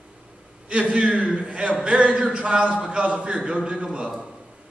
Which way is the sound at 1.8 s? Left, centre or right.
Right.